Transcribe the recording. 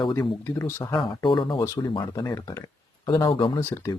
ಅವಧಿ ಮುಗ್ದಿದ್ರೂ ಸಹ ಟೋಲನ್ನು ವಸೂಲಿ ಮಾಡ್ತಾನೆ ಇರ್ತಾರೆ. ಅದು ನಾವು ಗಮನಿಸಿರ್ತೀವಿ.